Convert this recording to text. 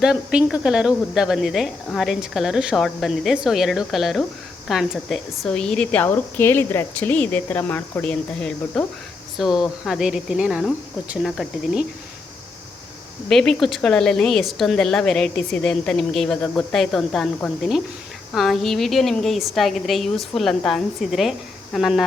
Pink colour ಉದ್ದ ಬಂದಿದೆ, orange colour short ಬಂದಿದೆ. ಸೊ ಎರಡು ಕಲರು ಕಾಣಿಸುತ್ತೆ. ಸೊ ಈ ರೀತಿ ಅವರು ಕೇಳಿದರು ಆ್ಯಕ್ಚುಲಿ, ಇದೇ ಥರ ಮಾಡಿಕೊಡಿ ಅಂತ ಹೇಳಿಬಿಟ್ಟು. ಸೊ ಅದೇ ರೀತಿಯೇ ನಾನು ಕುಚ್ಚನ್ನು ಕಟ್ಟಿದ್ದೀನಿ. ಬೇಬಿ ಕುಚ್ಚುಗಳಲ್ಲೇ ಎಷ್ಟೊಂದೆಲ್ಲ ವೆರೈಟೀಸ್ ಇದೆ ಅಂತ ನಿಮಗೆ ಇವಾಗ ಗೊತ್ತಾಯಿತು ಅಂತ ಅಂದ್ಕೊತೀನಿ. ಈ ವಿಡಿಯೋ ನಿಮಗೆ ಇಷ್ಟ ಆಗಿದ್ದರೆ, ಯೂಸ್ಫುಲ್ ಅಂತ ಅನಿಸಿದರೆ ನನ್ನ.